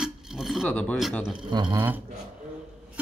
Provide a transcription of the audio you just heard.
Вот сюда добавить надо. Ага.